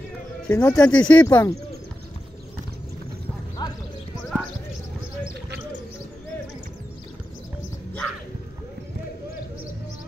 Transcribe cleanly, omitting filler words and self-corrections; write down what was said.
Si no te anticipan.